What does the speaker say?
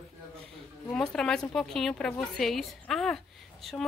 Vou mostrar mais um pouquinho pra vocês. Ah, deixa eu